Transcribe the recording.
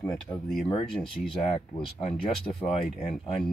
Of the Emergencies Act was unjustified and